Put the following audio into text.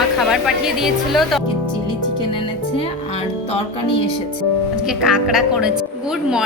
খাবার পাঠিয়ে দিয়েছিল, তো চিলি চিকেন এনেছে আর তরকা নিয়ে এসেছে। আজকে কাঁকড়া করেছে। গুড।